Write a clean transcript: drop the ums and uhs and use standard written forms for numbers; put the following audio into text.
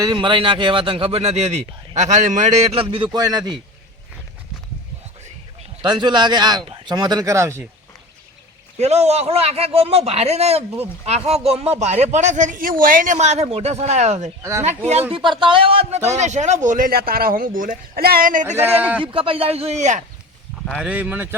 મરાઈ નાખે એવા તને ખબર નથી હતી. આ ખાલી મળે એટલે જ, બીજું કોઈ નથી. તને શું લાગે આ સમાધાન કરાવશે? પેલો ઓખલો આખા ગોમમાં ભારે ને આખા ગોમમાં ભારે પડે છે ને એ ઓય ને માથે મોઢે સડાયો છે. ના તેલથી પરતાળ્યો હોત ને તો એને શેનો બોલે લ્યા, તારા હમું બોલે. એટલે એને ઘડી એની જીભ કપાઈ જાવી જોઈએ યાર. અરે મને.